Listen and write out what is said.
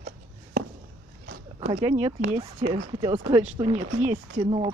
Хотя нет, есть. Хотела сказать, что нет, есть, но